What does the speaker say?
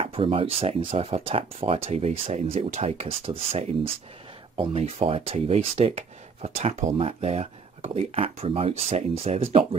App remote settings. So if I tap FireTV settings, it will take us to the settings on the Fire TV stick. If I tap on that there, I've got the app remote settings there. There's not